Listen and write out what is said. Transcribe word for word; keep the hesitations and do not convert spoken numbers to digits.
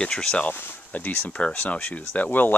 Get yourself a decent pair of snowshoes that will